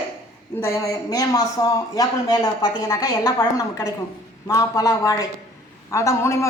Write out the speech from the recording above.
இந்த மே மாதம் ஏப்ரல் மேலே பார்த்தீங்கன்னாக்கா எல்லா பழமும் நமக்கு கிடைக்கும். மா, பலா, வாழை, அதுதான் மூணுமே.